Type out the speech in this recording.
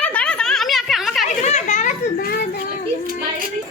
দাঁড়া দাঁড়া, আমি আগে, আমাকে আগে। দাঁড়া তো, দাঁড়া দাঁড়া।